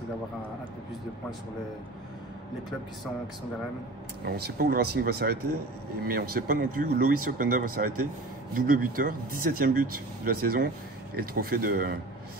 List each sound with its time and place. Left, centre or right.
4.2 s speech: right